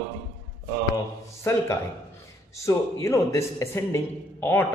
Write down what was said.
The sulci. So you know this ascending aorta.